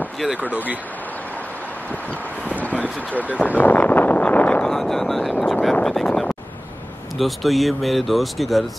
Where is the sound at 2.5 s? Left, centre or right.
Centre.